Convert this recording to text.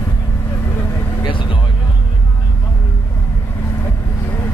It gets annoying.